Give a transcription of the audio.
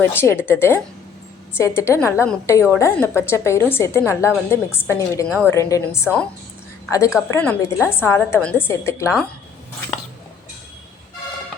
வச்சு எடுத்தது சேர்த்துட்டு நல்லா முட்டையோடு இந்த பச்சை பயிரும் சேர்த்து நல்லா வந்து மிக்ஸ் பண்ணி விடுங்க ஒரு 2 நிமிஷம். அதுக்கப்புறம் நம்ம இதில் சாதத்தை வந்து சேர்த்துக்கலாம்.